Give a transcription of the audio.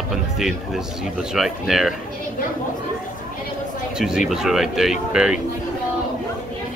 Up on the thing, there's zebras right there. Two zebras are right there. You can barely.